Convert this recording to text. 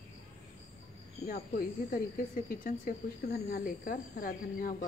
ये आपको इजी तरीके से किचन से खुश्क धनिया लेकर हरा धनिया।